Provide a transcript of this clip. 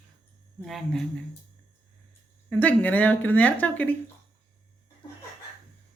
എന്താ ഇങ്ങനെ ചവക്കണ? നേരെ ചവക്കടി.